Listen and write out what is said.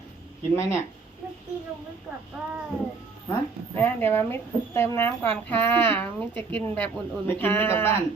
กินไหมเนี่ย เมื่อกี้เราไม่กลับบ้าน ฮะ นะเดี๋ยวมามิเติมน้ำก่อนค่ะมิจะกินแบบอุ่นๆ ไม่กินไม่กลับบ้าน